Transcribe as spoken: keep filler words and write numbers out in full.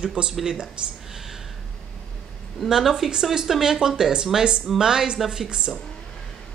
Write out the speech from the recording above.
De possibilidades. Na não ficção isso também acontece, mas mais na ficção.